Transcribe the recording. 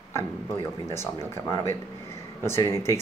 I'm really hoping that something will come out of it, considering it takes